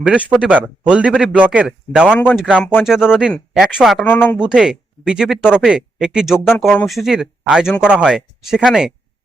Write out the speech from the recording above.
বৃহস্পতিবার হলদিবাড়ি ব্লকের দেওয়ানগঞ্জ গ্রাম পঞ্চায়েতের অধীন 158 নং বুথে বিজেপির তরফে একটি যোগদান কর্মসূচির আয়োজন করা হয়। সেখানে